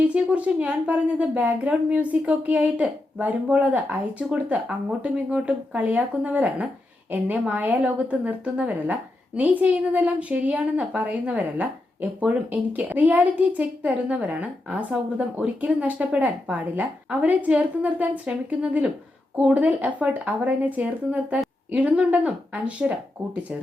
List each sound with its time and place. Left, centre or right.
0.3 s a woman's voice: right
7.1 s a woman's voice: right
7.4 s speech: right
9.6 s a woman's voice: right
10.0 s a woman's voice: right